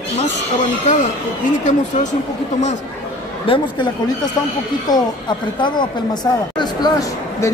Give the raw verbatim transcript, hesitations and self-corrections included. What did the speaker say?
Más abanicada, o tiene que mostrarse un poquito más. Vemos que la colita está un poquito apretada o apelmazada. Splash.